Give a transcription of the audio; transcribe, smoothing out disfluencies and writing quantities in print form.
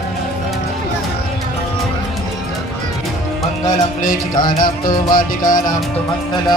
मंगलं लेखिकानां तु वाटिकानां तु मंगलम्।